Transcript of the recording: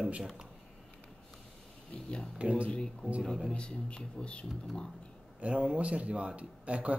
Luce, ecco. Via, Che non si corri, corri come se non ci fosse un domani. Eravamo quasi arrivati. Ecco,